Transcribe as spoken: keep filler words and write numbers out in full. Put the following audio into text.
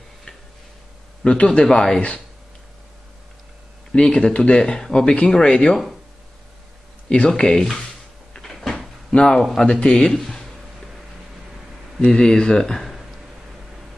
Bluetooth device linked to the HobbyKing radio is okay. Now at the tail, this is uh,